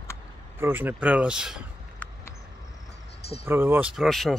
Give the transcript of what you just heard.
Pružni prelaz. Upravo je voz prošao.